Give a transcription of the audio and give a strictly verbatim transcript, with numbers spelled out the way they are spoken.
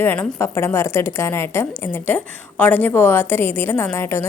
വേണം പപ്പടം വറുത്തെടുക്കാനായിട്ട്. എന്നിട്ട് ഉടഞ്ഞു പോകാത്ത രീതിയിൽ നന്നായിട്ടൊന്ന്.